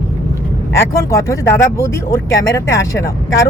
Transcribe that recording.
এখন কথা হচ্ছে দাদা বৌদি ওর ক্যামেরাতে আসে না, কারণ।